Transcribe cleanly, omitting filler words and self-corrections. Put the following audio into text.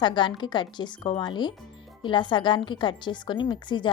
సగానికి కట్ చేసుకోవాలి. ఇలా సగానికి కట్ చేసుకొని మిక్సీ.